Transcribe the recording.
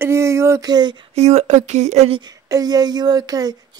Eddie, are you okay? Are you okay, Eddie? Eddie, are you okay?